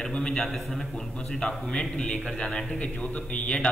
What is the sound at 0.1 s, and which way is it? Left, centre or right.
A man's voice, centre.